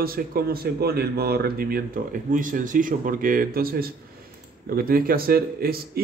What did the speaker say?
Entonces, ¿cómo se pone el modo rendimiento? Es muy sencillo, porque entonces lo que tenés que hacer es